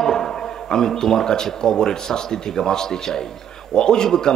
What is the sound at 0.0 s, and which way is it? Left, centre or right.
A man's voice, centre.